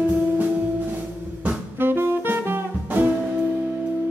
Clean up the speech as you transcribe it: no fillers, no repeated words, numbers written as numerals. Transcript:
(no speech)